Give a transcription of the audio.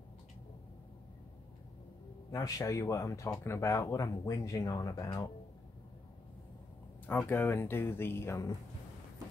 And I'll show you what I'm talking about, what I'm whinging on about. I'll go and do the